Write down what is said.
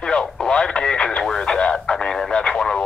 You know, live gigs is where it's at. I mean, and that's one of the